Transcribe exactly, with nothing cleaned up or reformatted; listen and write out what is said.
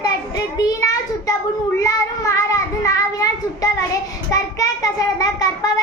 தற்று. தீயினால் சுட்டபுண் உள்ளாறும் ஆறாது நாவினால் சுட்டவடு. கற்க கசடற கற்பவை.